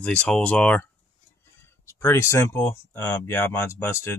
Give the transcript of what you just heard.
These holes are. It's pretty simple. Yeah, mine's busted.